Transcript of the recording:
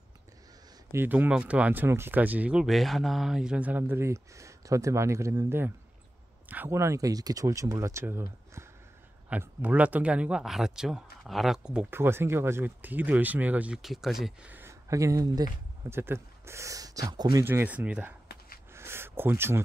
이 농막도 앉혀놓기까지 이걸 왜 하나 이런 사람들이 저한테 많이 그랬는데 하고 나니까 이렇게 좋을 줄 몰랐죠. 몰랐던 게 아니고 알았죠. 알았고 목표가 생겨가지고 되게 열심히 해가지고 이렇게까지 하긴 했는데 어쨌든 자, 고민 중에 있습니다. 곤충을.